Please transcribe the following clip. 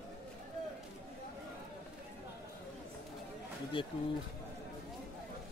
যদি একটু।